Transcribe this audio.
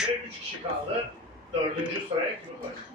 Ve 3 kişi kaldı. Dördüncü sıraya kimi koyacak?